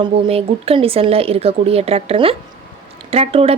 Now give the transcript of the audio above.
ரொம்பவுமே குட் கண்டிஷனில் இருக்கக்கூடிய டிராக்டருங்க. டிராக்டரோட.